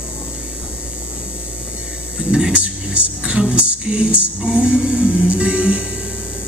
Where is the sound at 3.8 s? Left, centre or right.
Right.